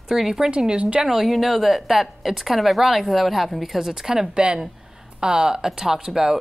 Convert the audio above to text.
3D printing news in general, you know that it's kind of ironic that that would happen because it's kind of been a talked about